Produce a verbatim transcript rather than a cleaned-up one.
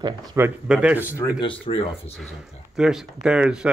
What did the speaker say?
Okay, but, but there's, There's three, there's three offices up there. there's, there's,